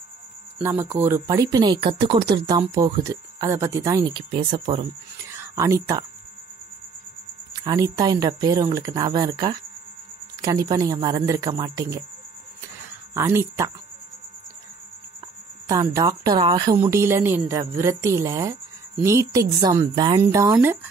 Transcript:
நமக்கு ஒரு படிப்பினை கற்றுக் கொடுத்துட்டு தான் போகுது. அதை பற்றி தான் இன்னைக்கு பேச போகிறோம். அனிதா, அனிதா என்ற பேர் உங்களுக்கு ஞாபகம் இருக்கா? கண்டிப்பாக நீங்கள் மறந்துருக்க மாட்டீங்க. அனிதா தான் டாக்டர் ஆக முடியலன்னு என்ற விரத்தியில நீட் எக்ஸாம் வேண்டான்னு.